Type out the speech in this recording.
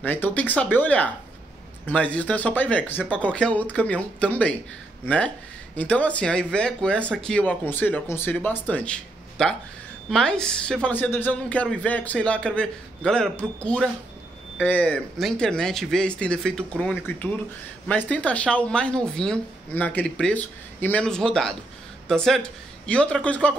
Né? Então tem que saber olhar. Mas isso não é só para Iveco, isso é para qualquer outro caminhão também, né? Então assim, a Iveco, essa aqui eu aconselho bastante, tá? Mas você fala assim, Ederzão, eu não quero Iveco, sei lá, quero ver. Galera, procura na internet, vê se tem defeito crônico e tudo, mas tenta achar o mais novinho naquele preço e menos rodado, tá certo? E outra coisa que eu